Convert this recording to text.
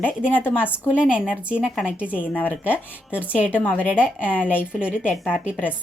ഇതിനകത്ത് masculine എനർജീനെ connect ചെയ്യുന്നവർക്ക് തീർച്ചയായിട്ടും അവരുടെ ലൈഫിലൊരു തേർഡ് പാർട്ടി.